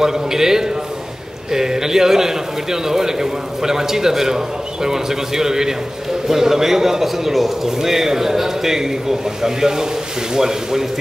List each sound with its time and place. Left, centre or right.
0.0 s a man's voice: centre